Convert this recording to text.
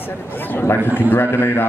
I'd like to congratulate our